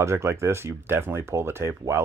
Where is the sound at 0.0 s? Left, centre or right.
Right.